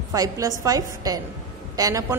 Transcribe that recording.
5 plus 5 10, 10 upon.